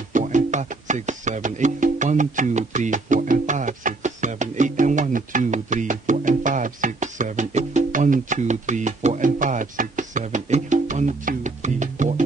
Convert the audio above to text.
4 and 5, 6, 7, 8, 1, 2, 3, 4 and 5, 6, 7, 8 and 1, 2, 3, 4 and 5, 6, 7, 8, 1, 2, 3, 4 and 5, 6, 7, 8, 1, 2, 3, 4.